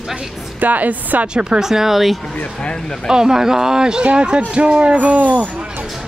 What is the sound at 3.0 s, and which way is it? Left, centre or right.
Speech, centre.